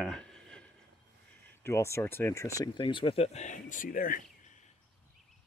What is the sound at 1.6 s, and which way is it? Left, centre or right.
Speech, left.